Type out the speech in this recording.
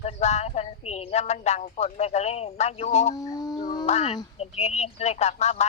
พิ่นว่าจั่งซี้เนี่ยมันดังโพด แม่ก็เลยมาอยู่บ้าน เลยกลับมาบ้